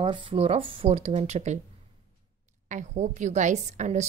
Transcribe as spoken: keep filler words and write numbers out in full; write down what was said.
Or floor of fourth ventricle. I hope you guys understood.